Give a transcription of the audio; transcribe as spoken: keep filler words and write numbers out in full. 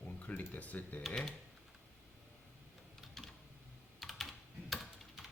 onClick 됐을 때.